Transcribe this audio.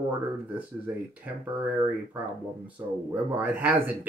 Ordered. This is a temporary problem, so, well, it hasn't